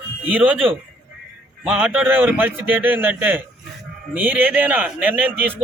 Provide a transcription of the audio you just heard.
ఈరోజు మా auto driver పరిస్థితి ఏంటంటే, మీరు ఏదైనా నిర్ణయం తీసుకు.